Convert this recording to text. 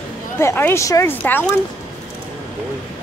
But are you sure it's that one?